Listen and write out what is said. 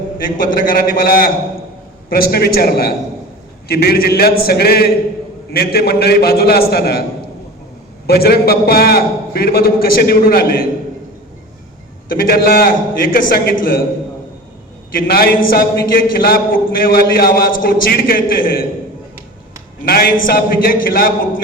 एक पत्रकारांनी मला प्रश्न विचारला की बीड जिल्ह्यात सगळे नेते मंडळी बाजूला असताना बजरंग बाप्पा बीडमधून कसे निवडून आले? तर मी त्यांना एकच सांगितलं की ना इंसाफी के खिलाफ उठने वाली आवाज को चीड़ कहते हैं, ना इंसाफी के खिलाफ उठने.